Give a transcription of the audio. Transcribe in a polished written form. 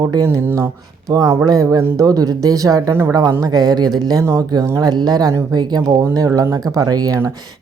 ചെയ്ത് നിന്നോ. അപ്പോൾ അവൾ എന്തോ ദുരുദ്ദേശമായിട്ടാണ് ഇവിടെ വന്ന് കയറിയത്, ഇല്ലേ നോക്കിയോ നിങ്ങളെല്ലാവരും അനുഭവിക്കാൻ പോകുന്നേ ഉള്ളെന്നൊക്കെ പറയുകയാണ്.